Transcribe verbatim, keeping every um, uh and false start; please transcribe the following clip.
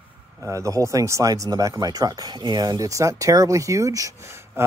Uh, the whole thing slides in the back of my truck, and it's not terribly huge.